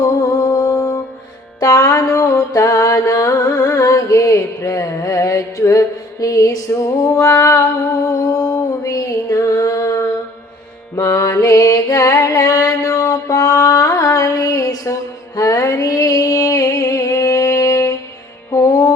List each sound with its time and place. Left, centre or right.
0.0 s music: left